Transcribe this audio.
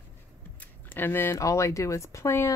And then all I do is plan.